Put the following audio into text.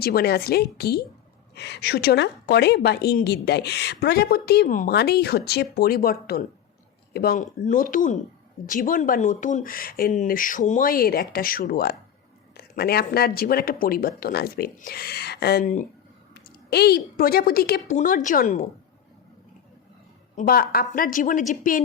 জীবনে আসলে কি সূচনা করে বা ইঙ্গিত দেয়? প্রজাপতি মানেই হচ্ছে পরিবর্তন এবং নতুন জীবন বা নতুন সময়ের একটা শুরুয়াত, মানে আপনার জীবনে একটা পরিবর্তন আসবে। এই প্রজাপতিকে পুনর্জন্ম বা আপনার জীবনে যে।